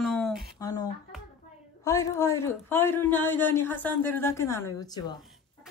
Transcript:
ファイルの間に挟んでるだけなのよ、うちは。